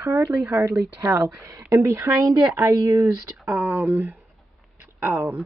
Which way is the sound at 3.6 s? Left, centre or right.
Right.